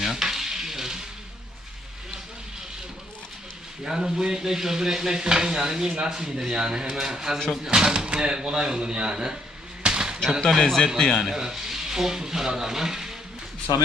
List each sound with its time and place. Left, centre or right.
0.0 s frying: centre
3.8 s stir: centre
7.7 s speech: centre
9.8 s basketball bounce: centre
10.6 s a man's voice: centre
11.3 s speech: centre